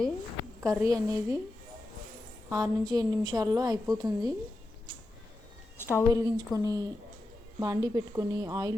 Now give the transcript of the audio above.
Curry అనేది 6 నుంచి 7 నిమిషాల్లో అయిపోతుంది. స్టవ్ వెలిగించుకొని బాండీ పెట్టుకొని ఆయిల్.